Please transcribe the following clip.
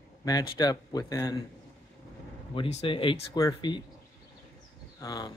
Matched up within, what do you say, 8 square feet?